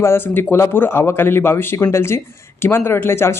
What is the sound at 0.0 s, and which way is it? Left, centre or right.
A man's voice, left.